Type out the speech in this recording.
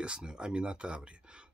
О Минотавре.